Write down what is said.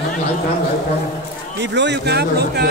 หลายคนหลายคน มีพลุอยู่ครับพลุครับ